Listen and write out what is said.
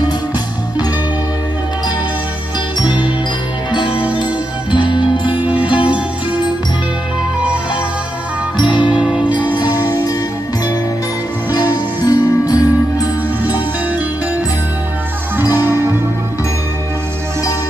(no speech)